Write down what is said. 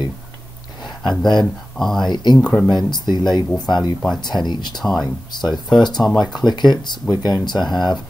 And then I increment the label value by 10 each time. So the first time I click it, we're going to have